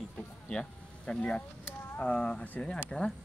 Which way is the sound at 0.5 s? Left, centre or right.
Centre.